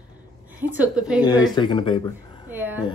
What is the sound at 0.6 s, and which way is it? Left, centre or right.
Speech, centre.